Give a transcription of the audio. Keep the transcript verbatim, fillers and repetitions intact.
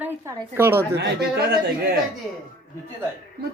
काढा ते. नाही, भिताडात आहे ग. भीतीच आहे.